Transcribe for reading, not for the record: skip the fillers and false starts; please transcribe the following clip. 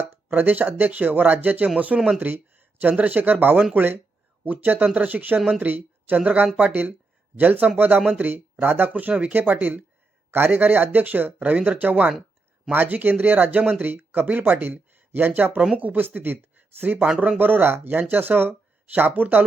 प्रदेश अध्यक्ष व राज्याचे महसूल मंत्री चंद्रशेखर बावनकुळे, उच्च तंत्रशिक्षण मंत्री चंद्रकांत पाटील, जलसंपदा मंत्री राधाकृष्ण विखे पाटील, कार्यकारी अध्यक्ष रवींद्र चव्हाण, माजी केंद्रीय राज्यमंत्री कपिल पाटील यांच्या प्रमुख उपस्थितीत श्री पांडुरंग बरोरा यांच्यासह शहापूर तालुका.